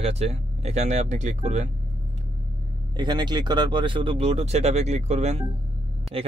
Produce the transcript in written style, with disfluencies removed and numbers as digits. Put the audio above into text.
দেখাচ্ছে, এখানে আপনি ক্লিক করবেন। এখানে ক্লিক করার পরে শুধু ব্লুটুথ সেটআপে ক্লিক করবেন।